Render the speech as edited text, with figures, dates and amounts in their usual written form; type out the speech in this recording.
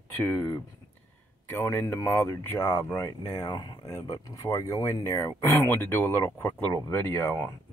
Tube. Going into my other job right now, but before I go in there, I wanted to do a little quick little video.